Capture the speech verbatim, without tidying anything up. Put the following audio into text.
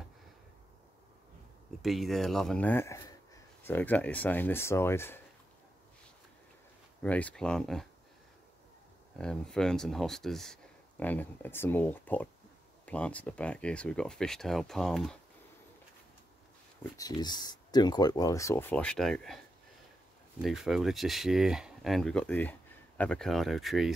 The bee there loving that. So exactly the same this side. Raised planter, um, ferns and hostas, and some more potted plants at the back here. So we've got a fishtail palm, which is doing quite well. It's sort of flushed out new foliage this year, and we've got the avocado trees.